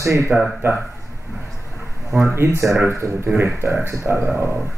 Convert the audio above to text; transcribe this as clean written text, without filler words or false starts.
Siitä, että mä oon itse ryhtynyt yrittäjäksi tälle alalle.